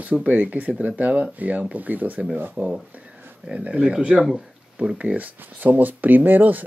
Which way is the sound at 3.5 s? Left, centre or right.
Right.